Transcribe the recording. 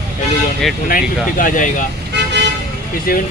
850 का आ जाएगा। फिर 7।